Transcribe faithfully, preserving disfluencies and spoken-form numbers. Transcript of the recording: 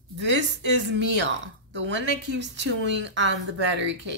This is Mia, the one that keeps chewing on the battery case.